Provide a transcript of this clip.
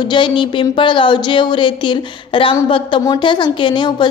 उज्जैनी, पिंपळगाव, जेऊर येथील रामभक्त मोठ्या संख्येने उपस्थित.